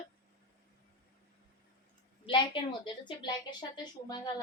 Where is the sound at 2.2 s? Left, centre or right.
Centre.